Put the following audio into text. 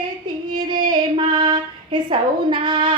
તીરે માં, હે સૌના.